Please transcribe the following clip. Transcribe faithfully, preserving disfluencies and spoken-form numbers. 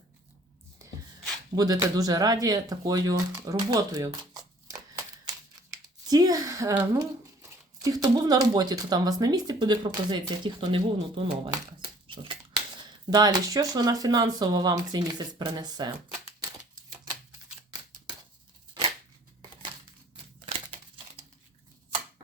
Будете дуже раді такою роботою. Ті, е, ну, ті, хто був на роботі, то там у вас на місці буде пропозиція, ті, хто не був, ну то нова якась. Що ж. Далі, що ж вона фінансово вам цей місяць принесе?